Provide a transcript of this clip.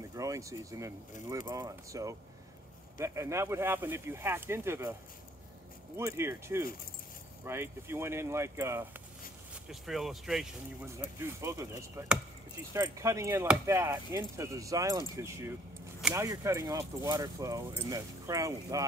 The growing season and live on. So that would happen if you hacked into the wood here too, right? If you went in like, just for illustration, you wouldn't do both of this, but if you start cutting in like that into the xylem tissue, now you're cutting off the water flow and the crown will die.